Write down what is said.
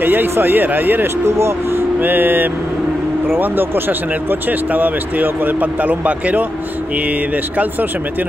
Que ya hizo ayer. Ayer estuvo probando cosas en el coche, estaba vestido con el pantalón vaquero y descalzo, se metió en